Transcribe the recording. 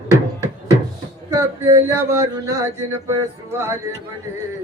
कपेल्या वारुणा जिन पर सुवारे बने.